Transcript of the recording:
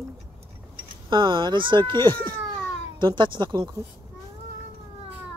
Ah, that's so cute. Don't touch the kungkung.